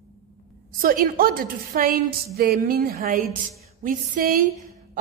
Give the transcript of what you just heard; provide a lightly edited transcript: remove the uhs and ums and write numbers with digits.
So in order to find the mean height, we say